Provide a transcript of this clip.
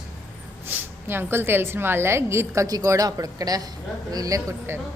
మీ uncle తెలిసిన వాళ్ళే. గీత్కకి కూడా అప్పుడు ఇక్కడ వీళ్ళే కుట్టారు.